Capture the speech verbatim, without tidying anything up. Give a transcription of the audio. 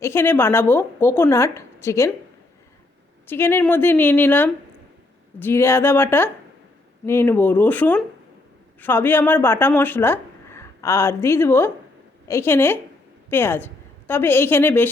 এখানে বানাবো coconut chicken. চিকেনের মধ্যে নিয়ে নিলাম জিরে আদা বাটা, নিয়ে নেবো রসুন, সবই আমার বাটা মশলা, আর দিয়ে দেবো এখানে পেঁয়াজ। তবে এইখানে বেশি।